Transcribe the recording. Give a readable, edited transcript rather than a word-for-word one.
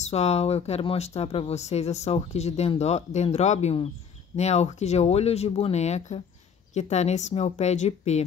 Pessoal, eu quero mostrar para vocês essa orquídea Dendrobium, né? A orquídea olho de boneca, que tá nesse meu pé de ipê.